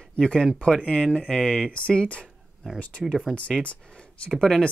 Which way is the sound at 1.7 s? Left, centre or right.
Left.